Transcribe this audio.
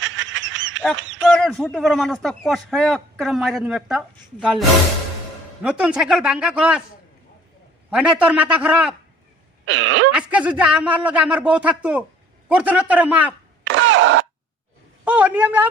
একেবারে ছোট বড় মানুষটা কষায় একেবারে মাইরে দিম একটা গালে। নতুন সাইকেল ভাঙ্গা কস হয় নাই, তোর মাথা খারাপ। আজকে যদি আমার লগে আমার বউ থাকতো, করতো না তোর মাপ। ও নি আমি।